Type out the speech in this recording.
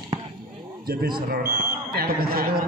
Jabes Rara.